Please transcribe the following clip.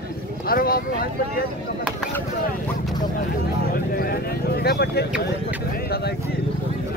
अरे बाबू।